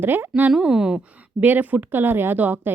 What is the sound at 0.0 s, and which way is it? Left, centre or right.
Speech, right.